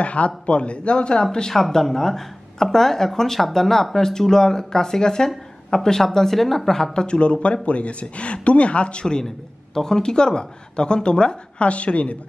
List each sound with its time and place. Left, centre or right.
0.0 s speech: left
1.2 s a woman's voice: left
6.9 s speech: left
9.8 s speech: centre; by 12.2 s left